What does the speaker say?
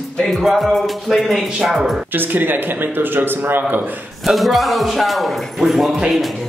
A grotto playmate shower. Just kidding, I can't make those jokes in Morocco. A grotto shower. With one playmate.